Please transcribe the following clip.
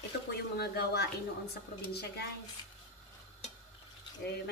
Ito po yung mga gawain noon sa probinsya, guys. Eh,